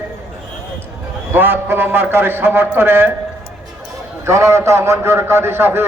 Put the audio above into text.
দোয়াত কলম মার্কার সমর্থনে জননেতা মঞ্জুর কাজী শাফি।